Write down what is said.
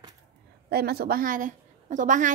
Đây mã số 32 đây. Mã số 32.